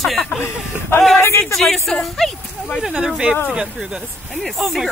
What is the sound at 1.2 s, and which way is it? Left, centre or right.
Speech, left.